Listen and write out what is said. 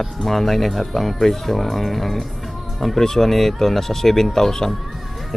Mga 9.5 ang presyo, ang presyo nito nasa 7,000.